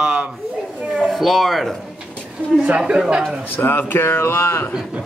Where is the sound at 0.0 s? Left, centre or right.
Right.